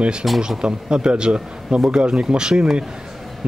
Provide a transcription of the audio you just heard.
Если нужно там, опять же, на багажник машины.